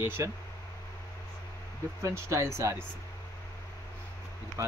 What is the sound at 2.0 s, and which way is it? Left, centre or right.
Speech, right.